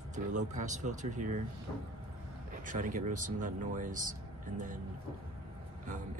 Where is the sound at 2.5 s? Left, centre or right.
Right.